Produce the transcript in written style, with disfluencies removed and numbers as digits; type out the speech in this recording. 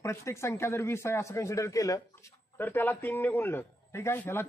प्रत्येक संख्या जर 20 आहे असं कन्सिडर केलं तर त्याला 3 ने गुणलं, ठीक आहे, ह्याला.